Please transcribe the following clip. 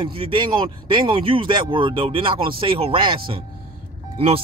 They ain't gonna use that word though. They're not gonna say harassing. You know what I'm